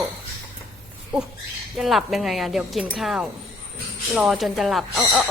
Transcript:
อุ๊จะหลับยังไงอะเดี๋ยวกินข้าว รอจนจะหลับ เอาเอา